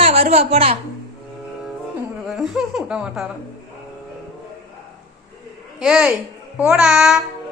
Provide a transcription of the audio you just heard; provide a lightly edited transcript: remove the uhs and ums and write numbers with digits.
வருவா போடா. விட மாட்டாராம். ஏய் போடா.